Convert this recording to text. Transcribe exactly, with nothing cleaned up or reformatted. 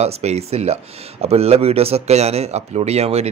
Space ഇല്ല. അപ്പോൾ ഉള്ള വീഡിയോസൊക്കെ ഞാൻ അപ്ലോഡ് ചെയ്യാൻ വേണ്ടി.